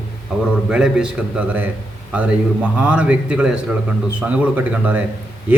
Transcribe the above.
ಅವರವ್ರ ಬೆಳೆ ಬೇಯಿಸ್ಕೊಂತ ಇದ್ದಾರೆ. ಆದರೆ ಇವರು ಮಹಾನ್ ವ್ಯಕ್ತಿಗಳ ಹೆಸರು ಹೇಳ್ಕೊಂಡು ಸಂಘಗಳು ಕಟ್ಕೊಂಡಾರೆ.